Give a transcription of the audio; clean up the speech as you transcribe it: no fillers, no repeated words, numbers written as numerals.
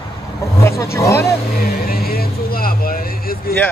That's what you wanted? Yeah, it ain't too loud, but it's good. Yeah.